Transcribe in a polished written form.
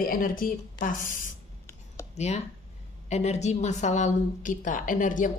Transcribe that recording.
Energi past, ya, energi masa lalu kita, energi yang